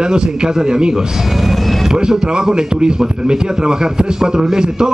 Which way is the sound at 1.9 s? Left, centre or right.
Right.